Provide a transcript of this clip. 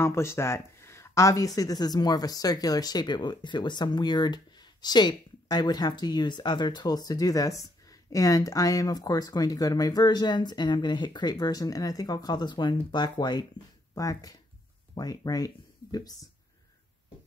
Accomplish that. Obviously, this is more of a circular shape. If it was some weird shape, I would have to use other tools to do this. And I am, of course, going to go to my versions, and I'm going to hit create version, and I think I'll call this one black, white, black, white, right? Oops.